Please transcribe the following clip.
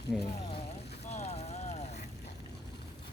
Nih.